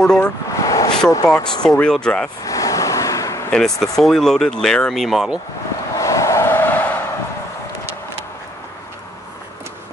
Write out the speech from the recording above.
Four-door, short box, four-wheel drive, and it's the fully loaded Laramie model.